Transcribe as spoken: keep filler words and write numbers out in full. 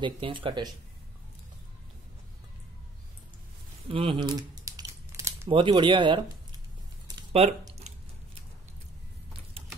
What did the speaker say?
देखते हैं इसका टेस्ट। हम्म बहुत ही बढ़िया है यार, पर।